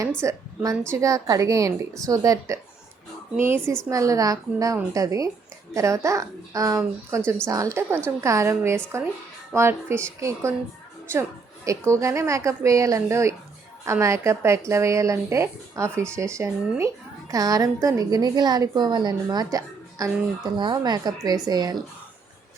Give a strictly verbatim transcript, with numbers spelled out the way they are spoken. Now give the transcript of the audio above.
మంచిగా కడిగేయండి, so that నీసి smell రాకుండా ఉంటుంది. తర్వాత కొంచెం సాల్ట్, కొంచెం కారం వేసుకొని వాటి ఫిష్కి కొంచెం ఎక్కువగానే మేకప్ వేయాలండి. ఆ మేకప్ ఎట్లా వేయాలంటే ఆ ఫిషెస్ అన్నీ కారంతో నిగనిగలాడిపోవాలన్నమాట. అంతలా మేకప్ వేసేయాలి.